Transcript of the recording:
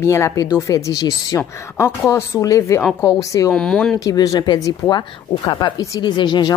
Byen l ap ede w fè dijesyon. Ankò, si w leve ankò ou se yon moun ki bezwen pèdi pwa, ou kapab itilize jenjanm.